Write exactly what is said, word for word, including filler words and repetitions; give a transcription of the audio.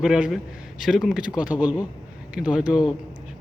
করে আসবে, সেরকম কিছু কথা বলবো, কিন্তু হয়তো।